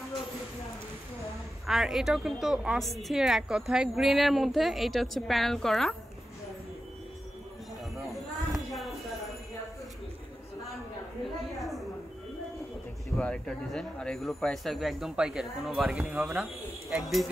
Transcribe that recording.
আর এটাও কিন্তু অস্থির এক কথায়, গ্রিনের মধ্যে এটা হচ্ছে প্যানেল করা। দেখিয়ে দিব আরেকটা ডিজাইন। আর এগুলো প্রাইস থাকবে একদম পাইকারি, কোনো বার্গেনিং হবে না, এক দুই।